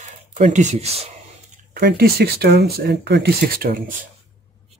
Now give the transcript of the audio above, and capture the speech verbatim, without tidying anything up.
twenty-six. twenty-six turns and twenty-six turns.